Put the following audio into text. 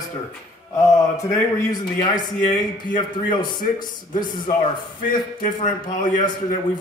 Today we're using the ICA PF306. This is our fifth different polyester that we've